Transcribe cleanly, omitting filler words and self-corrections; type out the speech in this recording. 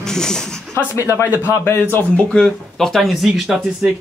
Hast mittlerweile ein paar Battles auf dem Buckel, doch deine Siegestatistik